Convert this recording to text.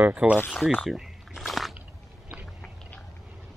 Collapsed trees here.